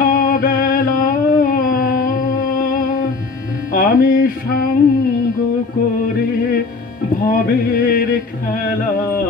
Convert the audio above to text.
বেলা আমি সাঙ্গ করে ভবের খেলা।